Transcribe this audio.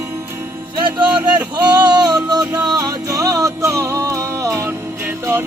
সে দলের হলো না যতন, যে।